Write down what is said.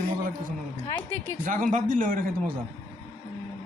মজা লাগতেছে না। খাইতে কেক। ড্রাগন বাদ দিলে ওটা খাইতে মজা।